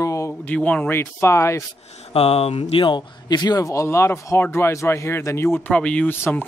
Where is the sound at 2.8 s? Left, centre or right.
Left.